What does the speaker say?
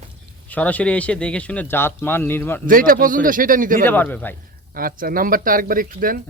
সরাসরি এসে দেখে শুনে জাত মান নির্মাণ যেটা পছন্দ সেটা নিতে পারবে। ভাই। আচ্ছা, নাম্বারটা আরেকবার একটু দেন।